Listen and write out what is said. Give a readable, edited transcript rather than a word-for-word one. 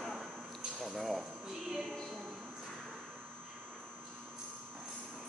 Oh no.